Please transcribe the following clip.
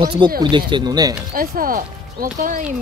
松ぼっくりできてんのね。あれさ、若い。